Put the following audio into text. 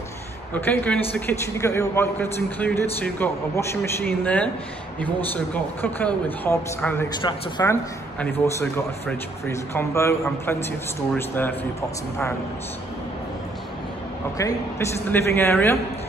Okay, going into the kitchen, you've got your white goods included, so you've got a washing machine there, you've also got a cooker with hobs and an extractor fan, and you've also got a fridge freezer combo and plenty of storage there for your pots and pans. Okay, this is the living area.